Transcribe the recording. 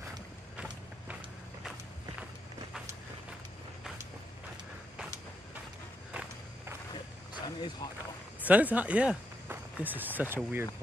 Sun is hot though. Sun is hot, yeah. This is such a weird place.